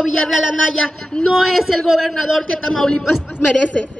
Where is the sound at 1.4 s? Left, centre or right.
Centre.